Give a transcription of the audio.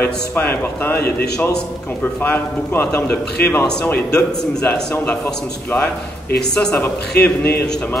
Être super important. Il y a des choses qu'on peut faire beaucoup en termes de prévention et d'optimisation de la force musculaire. Et ça, ça va prévenir justement.